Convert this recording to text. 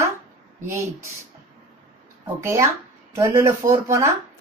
8. ஓகேயா? 12ல 4 போனா.